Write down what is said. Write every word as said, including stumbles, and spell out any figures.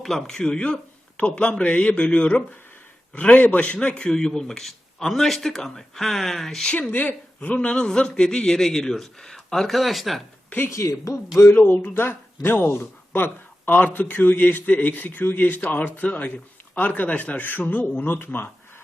Toplam Q'yu toplam R'ye bölüyorum. R başına Q'yu bulmak için. Anlaştık, anlaştık. Ha, şimdi zurnanın zırt dediği yere geliyoruz. Arkadaşlar peki bu böyle oldu da ne oldu? Bak artı Q geçti, eksi Q geçti, artı. Arkadaşlar şunu unutma.